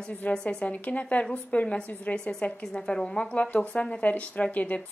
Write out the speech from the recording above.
Üzrə 82 nəfər, rus bölməsi üzrə isə 8 nəfər olmaqla 90 nəfər iştirak edib.